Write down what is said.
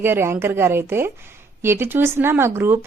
గారు యాంకర్ గారు అయితే ఎటు చూసినా మా గ్రూప్.